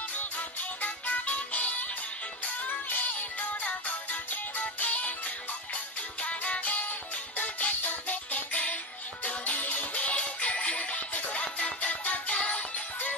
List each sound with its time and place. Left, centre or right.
0.2 s music: left